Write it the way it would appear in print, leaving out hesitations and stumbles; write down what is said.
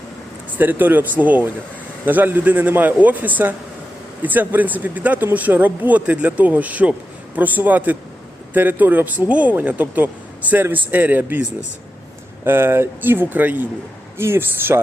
З території обслуговування. На жаль, людини немає офіса. І це, в принципі, біда, тому що роботи для того, щоб просувати територію обслуговування, тобто service area business, і в Україні, і в США.